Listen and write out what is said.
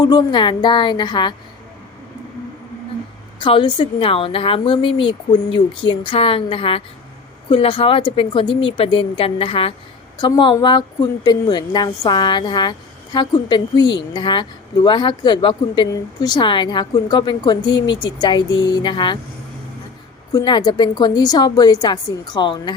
ร่วมงานได้นะคะ เขารู้สึกเหงานะคะ เมื่อไม่มีคุณอยู่เคียงข้างนะคะ คุณและเขาอาจจะเป็นคนที่มีประเด็นกันนะคะ เขามองว่าคุณเป็นเหมือนนางฟ้านะคะ ถ้าคุณเป็นผู้หญิงนะคะ หรือว่าถ้าเกิดว่าคุณเป็นผู้ชายนะคะ คุณก็เป็นคนที่มีจิตใจดีนะคะ คุณอาจจะเป็นคนที่ชอบบริจาคสิ่งของนะคะ